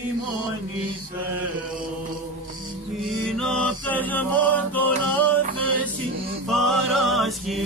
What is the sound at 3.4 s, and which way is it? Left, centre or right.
A capella, centre.